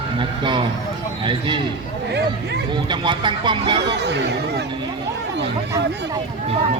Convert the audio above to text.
นักกรไปที่ โอ้จังหวะตั้งป้อมแล้วก็โอ้โหลูกนี้ ติด